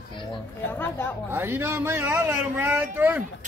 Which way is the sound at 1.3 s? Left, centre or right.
Centre.